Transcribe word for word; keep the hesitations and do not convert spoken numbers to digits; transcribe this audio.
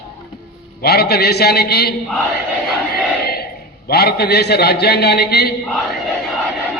భారతదేశానికి, భారతదేశ రాజ్యాంగానికి.